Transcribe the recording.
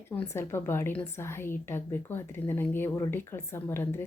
ಒಂದು ಸ್ವಲ್ಪ ಬಾಡಿನೂ ಸಹ ಹೀಟಾಗಬೇಕು. ಅದರಿಂದ ನನಗೆ ಹುರುಳಿಕಾಳು ಸಾಂಬಾರು ಅಂದರೆ.